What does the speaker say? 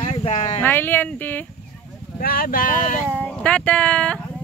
Bye. Maili aunty. Bye bye. Tata.